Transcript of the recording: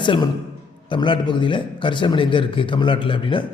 கரிசல் மண் தமிழ்நாட்டு பகுதியில் கரிசல் மண் எங்கே இருக்குது தமிழ்நாட்டில் அப்படின்னா?